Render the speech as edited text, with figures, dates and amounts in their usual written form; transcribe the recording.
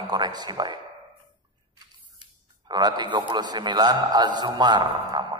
Koreksi bae. Surat 39 Az-Zumar nama.